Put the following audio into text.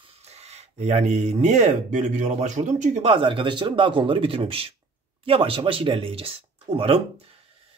Yani niye böyle bir yola başvurdum? Çünkü bazı arkadaşlarım daha konuları bitirmemiş. Yavaş yavaş ilerleyeceğiz. Umarım.